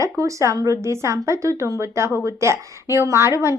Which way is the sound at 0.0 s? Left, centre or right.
Right.